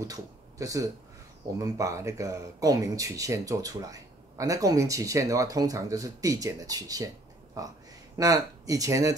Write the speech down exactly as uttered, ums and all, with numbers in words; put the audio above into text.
图，就是我们把那个共鸣曲线做出来啊。那共鸣曲线的话，通常就是递减的曲线啊。那以前呢，